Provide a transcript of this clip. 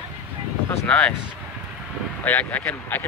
That was nice. Like I can.